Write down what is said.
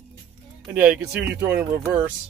And yeah, you can see when you throw it in reverse,